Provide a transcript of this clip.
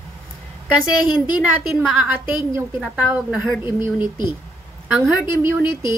Kasi hindi natin maa-attain yung tinatawag na herd immunity. Ang herd immunity,